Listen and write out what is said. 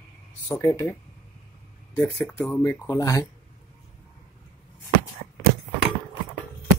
Socket है, देख सकते हो मैं खोला है।